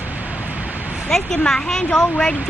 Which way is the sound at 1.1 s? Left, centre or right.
Centre.